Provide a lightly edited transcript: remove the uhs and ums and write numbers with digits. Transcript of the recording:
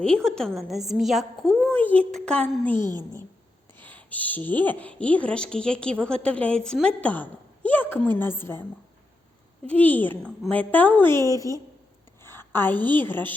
Виготовлена з м'якої тканини. Ще іграшки, які виготовляють з металу, як ми назвемо? Вірно, металеві. А іграшки,